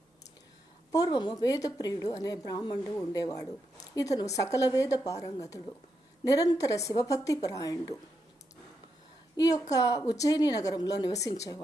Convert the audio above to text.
పూర్వము వేదప్రియుడు అనే బ్రాహ్మణుడు ఉండేవాడు. ఇతను సకల వేద పారంగతుడు, నిరంతర శివభక్తి పరాయణుడు. ఈ యొక్క ఉజ్జయిని నగరంలో నివసించేవాడు.